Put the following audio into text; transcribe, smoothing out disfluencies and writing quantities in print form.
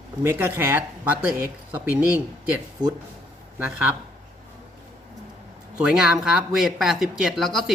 Mega Cat Buster X Spinning 7 ฟุตนะครับ สวยงามครับ weight 87 แล้วก็